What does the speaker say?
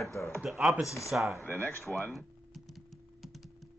Though. The opposite side. The next one.